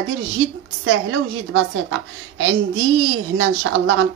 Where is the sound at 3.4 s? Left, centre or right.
Right.